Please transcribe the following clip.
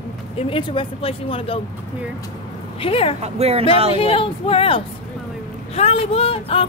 Interesting place you want to go? Here. Here? Where in Hollywood? Beverly Hills? Where else? Hollywood. Hollywood?